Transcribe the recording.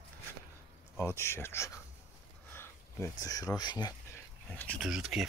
Odsiecz. Tutaj coś rośnie. Czy to rzodkiew?